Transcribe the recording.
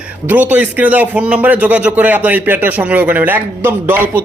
দ্রুত স্ক্রিনে দেওয়া ফোন নাম্বারে যোগাযোগ করে আপনার এই পেয়ারটা সংগ্রহ করে নেবেন। একদম ডল।